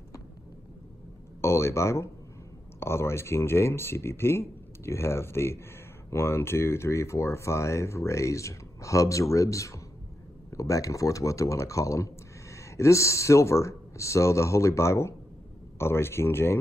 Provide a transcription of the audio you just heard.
Holy Bible, Authorized King James, CBP. You have the 1, 2, 3, 4, 5 raised hubs or ribs. Go back and forth what they want to call them. It is silver, so the Holy Bible, Authorized King James.